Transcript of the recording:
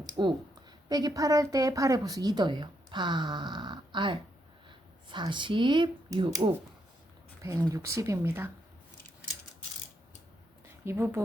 6 빼기 8 할 때 8의 보수 2 더해요. 8 46 160입니다. 이 부분.